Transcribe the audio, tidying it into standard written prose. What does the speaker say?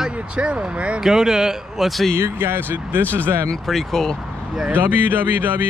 Your channel, man. Go to, let's see, you guys, this is them, pretty cool. Yeah, www.